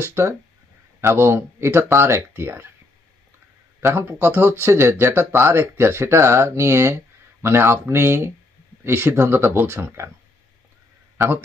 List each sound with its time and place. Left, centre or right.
0.0 s speech: right
3.9 s speech: right